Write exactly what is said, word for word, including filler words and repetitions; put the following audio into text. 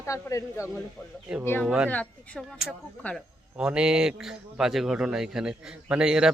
তারপরে এরকম জঙ্গলে পড়লো। এ ভগবান। দিয়ে আমাদের আর্থিক সমস্যা খুব খারাপ। অনেক বাজে ঘটনা এখানে, মানে এরা।